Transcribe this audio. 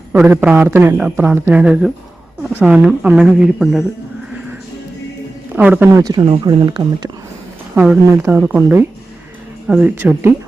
അവിടെ ഒരു പ്രാർത്ഥനയുണ്ട്. ആ പ്രാർത്ഥനയുടെ ഒരു സാധനം അമ്മയുടെ കയ്യിരിപ്പുണ്ട്. അത് അവിടെ തന്നെ വെച്ചിട്ടാണ് നമുക്ക് അവിടെ നിൽക്കാൻ പറ്റും. അവിടെ നിന്ന് എടുത്ത് അവർ കൊണ്ടുപോയി അത് ചൊല്ലി.